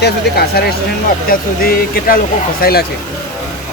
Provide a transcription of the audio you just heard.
અત્યાર સુધી કાંસા સ્ટેશનમાં અત્યાર સુધી કેટલા લોકો ફસાયેલા છે?